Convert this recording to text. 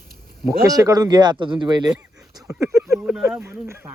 मुकेश कडून घे आता तुम्ही पहिले. तू ना म्हणून.